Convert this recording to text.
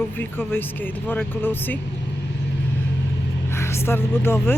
Wilkowyjskiej, dworek Lucy. Start budowy.